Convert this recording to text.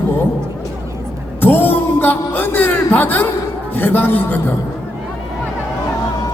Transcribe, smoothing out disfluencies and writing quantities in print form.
도움과 은혜를 받은 해방이거든.